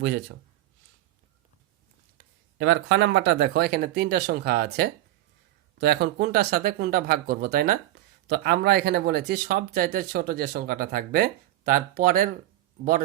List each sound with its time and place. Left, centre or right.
0.0 s speech: right
2.6 s speech: right